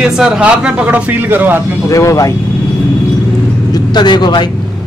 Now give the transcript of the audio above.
ये सर हाथ में पकड़ो, फील करो, हाथ में पकड़ो। देखो भाई जूता देखो भाई।